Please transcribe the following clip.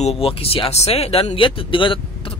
Dua buah kisi AC dan dia juga.